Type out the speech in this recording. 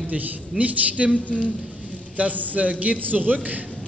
Nicht stimmten. Das geht zurück.